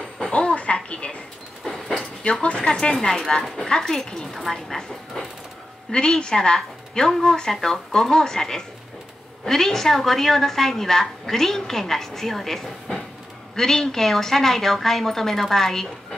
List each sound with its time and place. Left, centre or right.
0.6 s music: left
1.6 s vehicle: centre
2.3 s speech: left
2.6 s a woman's voice: centre
5.9 s a woman's voice: centre